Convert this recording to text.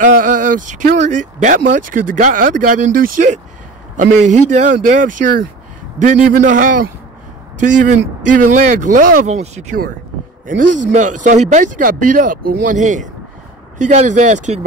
Shakur that much because the other guy didn't do shit. I mean, he damn sure didn't even know how to even lay a glove on Shakur. And this is so he basically got beat up with one hand. He got his ass kicked.